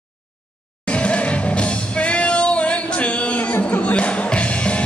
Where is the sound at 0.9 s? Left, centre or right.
Left.